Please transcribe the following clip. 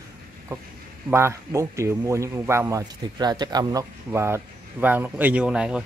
Có 3-4 triệu mua những con vang mà thực ra chất âm nó và vang nó cũng y như con này thôi.